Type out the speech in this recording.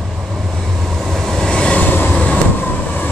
(no speech)